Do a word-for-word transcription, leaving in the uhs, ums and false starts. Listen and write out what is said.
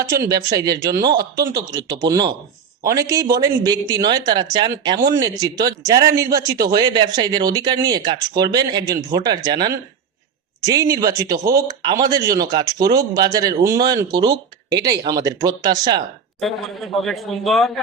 নির্বাচন ব্যবসায়ীদের জন্য অত্যন্ত গুরুত্বপূর্ণ। অনেকেই বলেন ব্যক্তি নয়, তারা চান এমন নেতৃত্ব যারা নির্বাচিত হয়ে ব্যবসায়ীদের অধিকার নিয়ে কাজ করবেন। একজন ভোটার জানান, যেই নির্বাচিত হোক আমাদের জন্য কাজ করুক, বাজারের উন্নয়ন করুক, এটাই আমাদের প্রত্যাশা। পরিবেশ অনেক সুন্দর।